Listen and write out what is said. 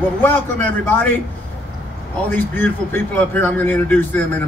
Well, welcome everybody. All these beautiful people up here, I'm going to introduce them in a